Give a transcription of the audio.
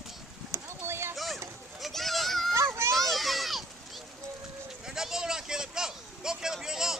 Go, Malia. Go. Go, Caleb. Go, Caleb. Turn that ball around, Caleb. Go. Go, Caleb. You're alone.